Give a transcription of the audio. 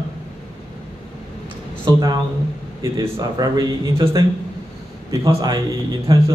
So now it is very interesting because I intentionally.